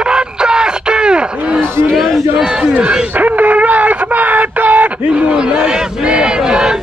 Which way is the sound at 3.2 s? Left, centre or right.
Right.